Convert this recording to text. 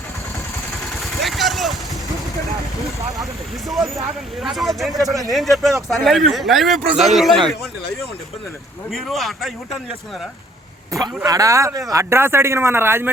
నేను చెప్పేది ఒకసారి. Live Prasad, live. ఏమండి, లైవ్ ఏమండి, ఇబ్బంది లేదు. మీరు అట్లా యూటర్న్ చేసుకున్నారా? ఆడ అడ్రస్ అడిగిన మన రాజమండ్రి.